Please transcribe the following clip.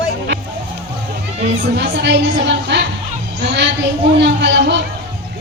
Eh, sumasakay na sa bangka ang ating unang kalahok.